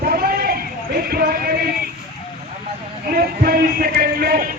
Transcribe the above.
సమయం మీకు 30 సెకండ్లు.